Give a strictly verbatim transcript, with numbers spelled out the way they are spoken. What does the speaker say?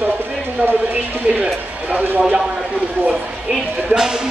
Betekent dat we er eentje missen. En dat is wel jammer natuurlijk voor één dame.